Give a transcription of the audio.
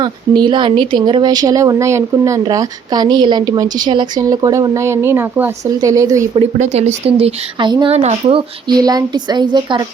నీలో అన్ని తింగర వేషాలే ఉన్నాయనుకున్నానురా, కానీ ఇలాంటి మంచి సెలక్షన్లు కూడా ఉన్నాయని నాకు అస్సలు తెలియదు, ఇప్పుడిప్పుడే తెలుస్తుంది. అయినా నాకు ఇలాంటి సైజే కరెక్ట్.